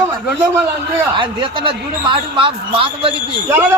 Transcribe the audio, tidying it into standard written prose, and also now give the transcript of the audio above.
రెండో మళ్ళీ అంతే. ఆయన తీస్తున్న చూడు, మాట మాట పగిద్ది.